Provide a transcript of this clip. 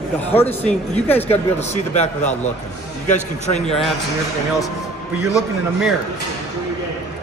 The hardest thing, you guys got to be able to see the back without looking. You guys can train your abs and everything else, but you're looking in a mirror.